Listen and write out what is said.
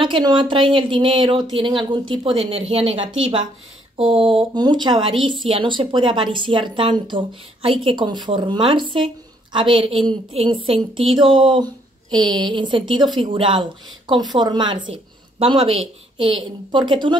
Que no atraen el dinero, tienen algún tipo de energía negativa o mucha avaricia, no se puede avariciar tanto, hay que conformarse, a ver, en sentido figurado, conformarse. Vamos a ver, porque tú no